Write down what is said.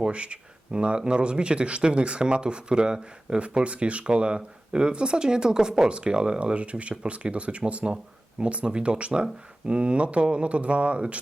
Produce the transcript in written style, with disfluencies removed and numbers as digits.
Na rozbicie tych sztywnych schematów, które w polskiej szkole, w zasadzie nie tylko w polskiej, ale rzeczywiście w polskiej dosyć mocno, mocno widoczne, no to dwa,